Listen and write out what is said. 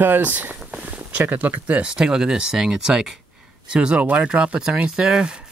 Because, check it, look at this. Take a look at this thing. It's like, see those little water droplets underneath there?